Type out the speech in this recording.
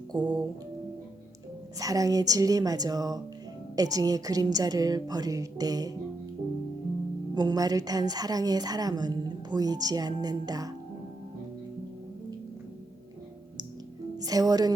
고 사랑의 진리마저 애증의 그림자를 버릴 때 목마를 탄 사랑의 사람은 보이지 않는다. 세월은.